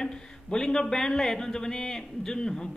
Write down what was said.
Bollinger ब्यान्डलाई हेर्नुहुन्छ भने जुन।